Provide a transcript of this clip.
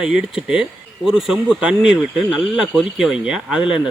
இடிச்சிட்டு ஒரு சொம்பு தண்ணீர் விட்டு நல்லா கொதிக்க வைங்க. அதில் இந்த